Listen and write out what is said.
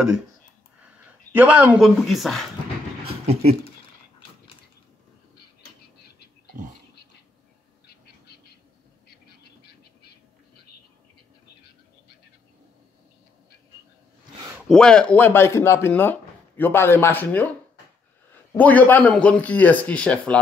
Tande. Yo pa menm konn poukisa. Ou wè bay kidnapin nan, yo bare machin yo. Bon, yo pa menm konn kiyès ki chèf la.